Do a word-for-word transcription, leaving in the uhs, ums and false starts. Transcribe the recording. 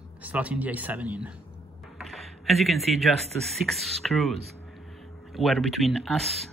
Slotting the i seven in. As you can see, just six screws were between us.